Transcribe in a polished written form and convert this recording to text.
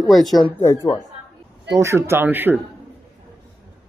外圈在转，都是展示。